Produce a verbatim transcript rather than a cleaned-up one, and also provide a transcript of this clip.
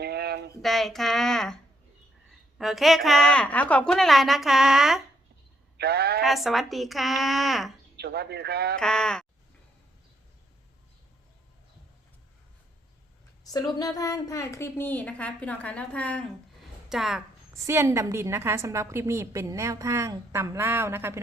น ได้ค่ะ โอเคค่ะ เอาขอบคุณหลายๆนะคะ ครับ ค่ะ สวัสดีค่ะ สวัสดีครับ ค่ะ สรุปแนวทางท้ายคลิปนี้นะคะ พี่น้องคะแนวทางจากเซียนดำดินนะคะสำหรับคลิปนี้เป็นแนวทางต่ำเล่าวนะคะพี่